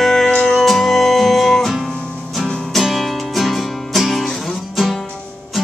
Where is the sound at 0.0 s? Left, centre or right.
Centre.